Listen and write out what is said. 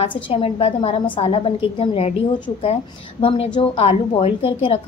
5 से 6 मिनट बाद हमारा मसाला बनके एकदम रेडी हो चुका है। अब हमने जो आलू बॉईल करके रखा।